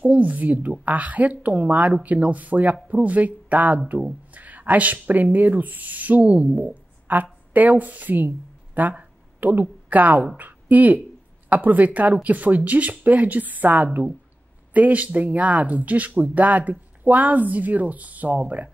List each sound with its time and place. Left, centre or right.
0.1 s a woman's voice: right